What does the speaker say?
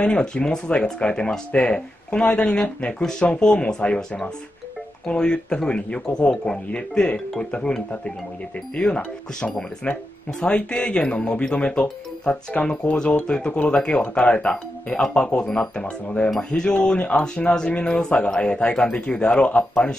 には起毛素材が使われてまして、この間にね、クッションフォームを採用してます。このいった風に横方向に入れて、こういった風に縦にも入れてっていうようなクッションフォームですね。もう最低限の伸び止めとタッチ感の向上というところだけを図られたアッパー構造になってますので、非常に足なじみの良さが体感できるであろうアッパーに。